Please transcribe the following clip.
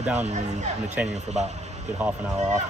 Down in the changing room for about a good half an hour after.